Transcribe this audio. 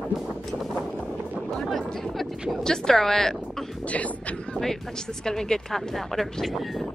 Just throw it. Wait, watch, this is gonna be good content, whatever.